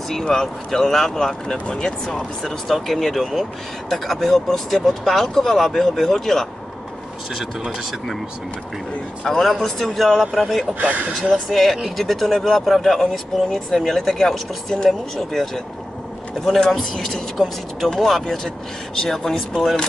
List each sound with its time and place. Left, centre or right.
0.1 s speech: centre
2.4 s speech: centre
9.9 s speech: centre
10.8 s speech: right
11.5 s speech: centre